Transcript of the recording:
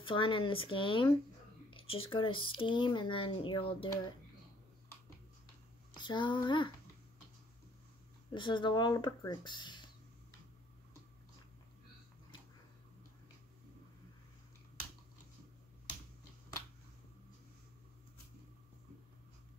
Fun in this game, just go to Steam and then you'll do it. So yeah, this is the world of Brick Rigs.